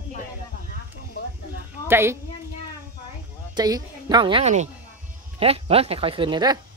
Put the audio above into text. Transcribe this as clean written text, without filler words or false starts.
จะอี จะอี น้องหยังอันนี้ เฮ้ย เฮ้ย ให้ข่อยขึ้นหน่อยเด้อ